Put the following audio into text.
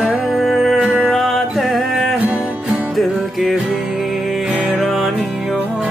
आते हैं दिल के वीरानियों।